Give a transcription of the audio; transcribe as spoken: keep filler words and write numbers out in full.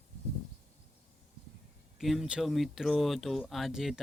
કેમ છો મિત્રો? તો આજે.